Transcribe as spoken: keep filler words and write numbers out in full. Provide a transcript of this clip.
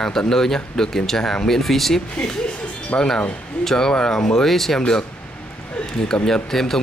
Hàng tận nơi nhé, được kiểm tra hàng miễn phí ship. Bác nào cho các bạn nào mới xem được thì cập nhật thêm thông.